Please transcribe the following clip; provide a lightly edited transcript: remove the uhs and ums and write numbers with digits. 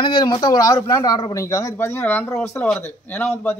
இது மொத்தம் ஒரு 6 பிளான்ட் ஆர்டர் பண்ணியிருக்காங்க. இது பார்த்தீங்கன்னா 2.5 வருஷத்தில் வருது. ஏன்னா வந்து.